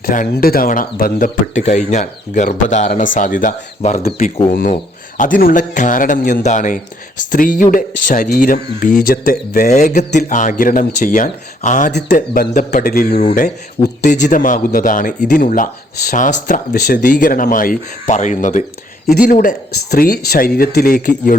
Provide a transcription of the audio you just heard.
2 തവണ ബന്ധപ്പെട്ട് കഴിഞ്ഞാൽ ഗർഭധാരണ സാധ്യത വർദ്ധിപ്പിക്കുന്നു. അതിനുള്ള കാരണം എന്താണ്? സ്ത്രീയുടെ ശരീരം ബീജത്തെ വേഗത്തിൽ ആഗിരണം ചെയ്യാൻ ആദ്യത്തെ ബന്ധപ്പെടലിലൂടെ ഉത്തേജിതമാകുന്നതാണ് ഇതിനുള്ള ശാസ്ത്ര വിശദീകരണമായി പറയുന്നത്. ഇതിലൂടെ സ്ത്രീ ശരീരത്തിലേക്ക്